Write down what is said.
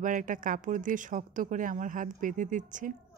এবার একটা কাপড় দিয়ে শক্ত করে আমার হাত বেঁধে দিচ্ছে।